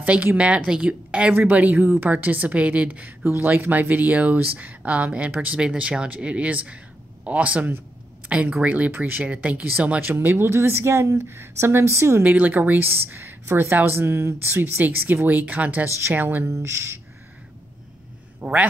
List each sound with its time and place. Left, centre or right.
0.0 s speech: right
1.3 s speech: right
2.5 s speech: right
3.3 s speech: right
8.9 s a woman's voice: right
9.2 s speech: right
10.1 s speech: right
12.2 s a woman's voice: right
16.4 s speech: right
18.4 s a sound: right